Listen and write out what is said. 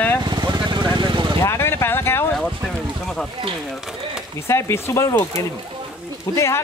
එහාට වෙන පැනලා කෑවොත්. කෑවොත් මේ විෂම සත්තු මේ. විසයි පිස්සු බලු රෝග කෙලින්ම. පුතේ එහාට.